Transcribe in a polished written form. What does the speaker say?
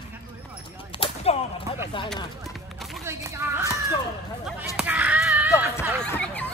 Cho là thấy là sai nè. Cho là thấy là sai.